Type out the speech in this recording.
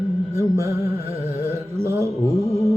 Не вмерла.